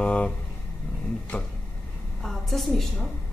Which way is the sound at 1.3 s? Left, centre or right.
Centre.